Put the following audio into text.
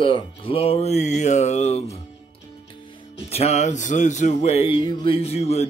The glory of the time slips away, leaves you a